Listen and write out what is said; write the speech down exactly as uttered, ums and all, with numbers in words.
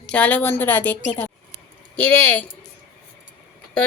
চলো বন্ধুরা, দেখতে থাকো। কিরে?